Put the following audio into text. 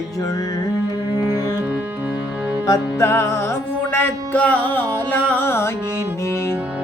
அத்தா உனக்காலாயினி.